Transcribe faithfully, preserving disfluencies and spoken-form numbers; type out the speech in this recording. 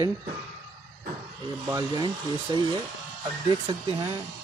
ये ball joint ये सही है। अब देख सकते हैं।